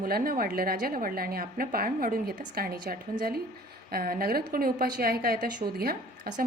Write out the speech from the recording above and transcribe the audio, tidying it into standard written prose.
मुलांना वाढलं, राजाला वाढलं आणि आपण पान वाढून घेताच कहाणीची आठवण झाली. नगरात कोणी उपाशी आहे का याचा शोध घ्या असं.